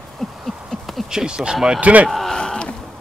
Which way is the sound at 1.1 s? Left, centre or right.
Centre.